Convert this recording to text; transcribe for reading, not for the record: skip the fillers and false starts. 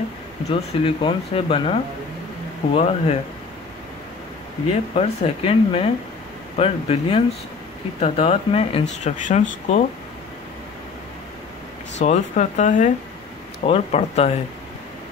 जो सिलिकॉन से बना हुआ है। ये पर सेकंड में पर बिलियंस की तादाद में इंस्ट्रक्शंस को सॉल्व करता है और पढ़ता है।